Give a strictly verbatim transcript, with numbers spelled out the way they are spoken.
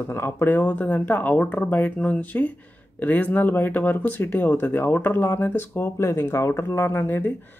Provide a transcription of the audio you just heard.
అప్పుడు ఏమవుతుందంటే అవుటర్ బయట నుంచి రీజనల్ బయట వరకు సిటీ అవుతుంది. అవుటర్ లాన్ అయితే స్కోప్ లేదు. ఇంకా అవుటర్ లాన్ అనేది.